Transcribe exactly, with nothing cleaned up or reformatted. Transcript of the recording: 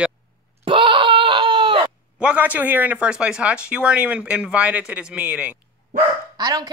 What got you here in the first place, Hutch? You weren't even invited to this meeting. I don't care.